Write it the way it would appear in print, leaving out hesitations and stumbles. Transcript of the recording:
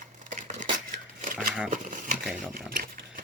Aha, okej, dobra.